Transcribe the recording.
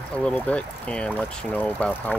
a little bit and let you know about how